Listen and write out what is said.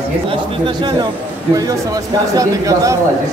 Значит, изначально он появился в 80-х годах.